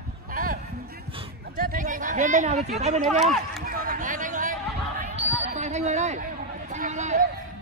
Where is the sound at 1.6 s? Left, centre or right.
Right.